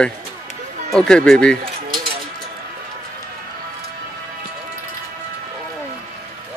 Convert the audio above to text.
Okay, baby.